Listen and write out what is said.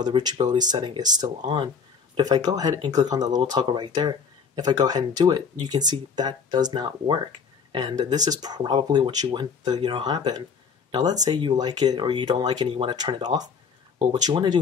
The reachability setting is still on. But if I go ahead and click on the little toggle right there, if I go ahead and do it, you can see that does not work. And this is probably what you want to happen. Now let's say you like it or you don't like it and you want to turn it off. Well, what you want to do